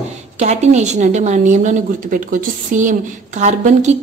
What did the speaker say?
catenation అంటే మన నేమ్లోనే గుర్తుపెట్టుకోవచ్చు, సేమ్ కార్బన్కి